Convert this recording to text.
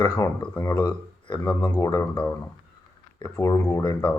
ആഗ്രഹമുണ്ട്, നിങ്ങൾ എന്നെന്നും കൂടെ ഉണ്ടാവണം, എപ്പോഴും കൂടെ ഉണ്ടാവണം.